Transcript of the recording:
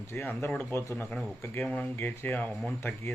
అందరూ ఓడిపోతున్నారు కానీ ఒక్క గేమ్ గెలిచి అమౌంట్ తగ్గి.